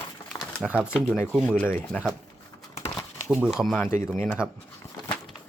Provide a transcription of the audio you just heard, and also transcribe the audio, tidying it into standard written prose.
นะครับ ซึ่งอยู่ในคู่มือเลยนะครับ คู่มือ command จะอยู่ตรงนี้นะครับ